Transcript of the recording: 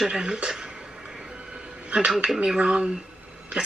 Shouldn't. Now, don't get me wrong.